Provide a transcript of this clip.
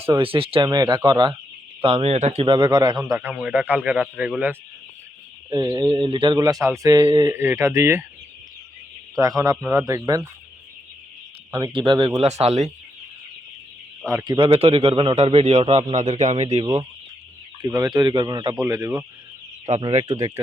ওই সিস্টেমে এটা করা। তো আমি এটা কিভাবে করা এখন দেখাবো। এটা কালকে রাত্রে এগুলো এই লিটারগুলো সালছে এটা দিয়ে। তো এখন আপনারা দেখবেন আমি কিভাবে এগুলা সালি আর কিভাবে তৈরি করবেন, ওটার ভিডিওটা আপনাদেরকে আমি দিব, কিভাবে তৈরি করবেন ওটা বলে দিব। তো আপনারা একটু দেখতে।